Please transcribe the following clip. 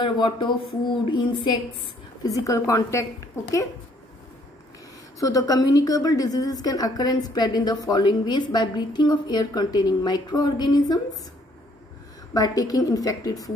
Water, food, insects, physical contact. Okay. So the communicable diseases can occur and spread in the following ways: by breathing of air containing microorganisms, by taking infected food.